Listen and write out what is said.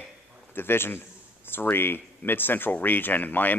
Division 3, Mid-Central Region, Miami.